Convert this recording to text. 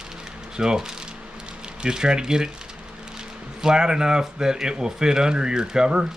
So just try to get it flat enough that it will fit under your cover.